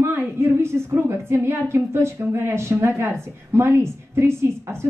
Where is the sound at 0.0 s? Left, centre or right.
Right.